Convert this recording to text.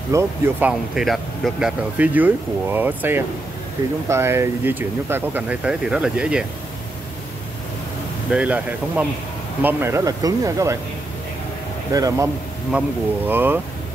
Lốp dự phòng thì được đặt ở phía dưới của xe. Khi chúng ta di chuyển chúng ta có cần thay thế thì rất là dễ dàng. Đây là hệ thống mâm. Mâm này rất là cứng nha các bạn. Đây là mâm của